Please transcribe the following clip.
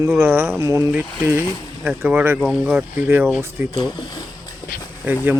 বন্ধুরা, মন্দিরটি একেবারে গঙ্গার তীরে অবস্থিত। এই যে।